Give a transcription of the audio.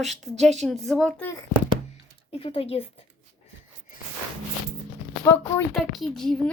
Koszt 10 zł. I tutaj jest pokój taki dziwny.